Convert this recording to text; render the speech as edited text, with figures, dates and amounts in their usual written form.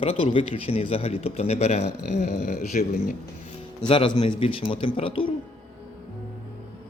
Температуру, виключений взагалі, тобто не бере живлення. Зараз ми збільшимо температуру.